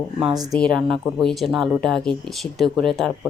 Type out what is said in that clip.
মাছ দিয়ে রান্না করবো, এই জন্য আলুটা আগে সিদ্ধ করে তারপর।